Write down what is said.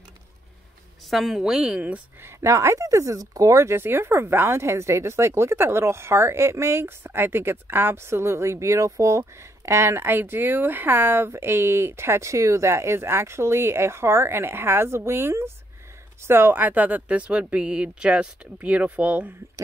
Some wings. Now, I think this is gorgeous, even for Valentine's Day. Just like, look at that little heart it makes. I think it's absolutely beautiful. And I do have a tattoo that is actually a heart and it has wings. So I thought that this would be just beautiful.